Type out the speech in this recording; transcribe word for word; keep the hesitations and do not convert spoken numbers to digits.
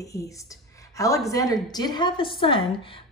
East. Alexander did have a son,